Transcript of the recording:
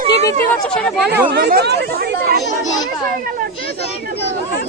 কি বিক্রি করছো সেটা বলো।